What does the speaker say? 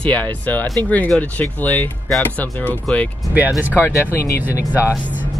So I think we're going to go to Chick-fil-A, grab something real quick. But yeah, this car definitely needs an exhaust.